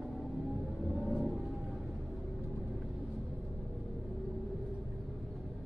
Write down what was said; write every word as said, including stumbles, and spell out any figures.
(no speech)